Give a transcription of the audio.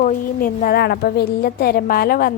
പോയി നിന്നതാണ്. അപ്പോൾ വലിയ തിരമാല വന്ന്.